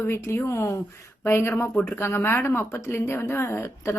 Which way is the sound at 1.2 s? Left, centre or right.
Left.